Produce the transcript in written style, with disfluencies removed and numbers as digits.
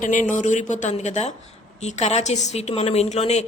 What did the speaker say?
నోరూరిపోతుంది కదా. ఈ కరాచీ స్వీట్ మనం ఇంట్లోనే.